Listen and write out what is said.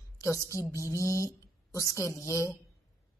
कि उसकी बीवी उसके लिए।